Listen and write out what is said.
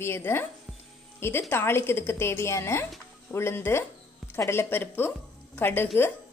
இது தாளிக்கிறதுக்கு தேவையான உளுந்து, கடலைப்பருப்பு, கடுகு.